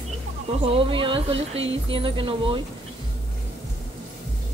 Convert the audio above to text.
Pues obvio, eso le estoy diciendo que no voy.